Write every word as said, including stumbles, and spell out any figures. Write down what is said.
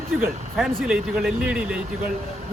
ലൈറ്റുകൾ, ഫാൻസി ലൈറ്റുകൾ, L E D ലൈറ്റുകൾ.